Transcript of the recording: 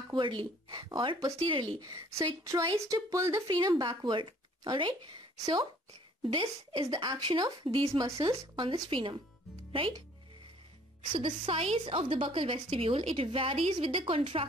Backwardly or posteriorly. So it tries to pull the frenum backward. Alright, so this is the action of these muscles on this frenum, right? So the size of the buccal vestibule, it varies with the contraction.